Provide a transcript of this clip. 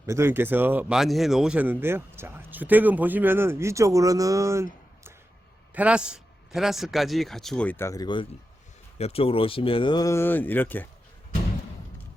매도인께서 많이 해 놓으셨는데요. 자, 주택은 보시면은 위쪽으로는 테라스까지 갖추고 있다. 그리고 옆쪽으로 오시면은 이렇게.